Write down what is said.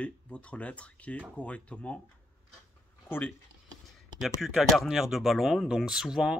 Votre lettre qui est correctement collée. Il n'y a plus qu'à garnir de ballon. Donc souvent